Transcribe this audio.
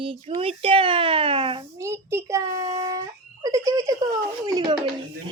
গুটা মিটিকা কোথায় চলে গো? বলি বাবলি।